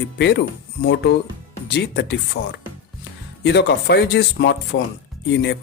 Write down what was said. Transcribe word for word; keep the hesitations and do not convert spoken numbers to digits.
పేరు Moto G thirty four. ఇదొక five G smart phone. ఈ నేపథ్యంలో.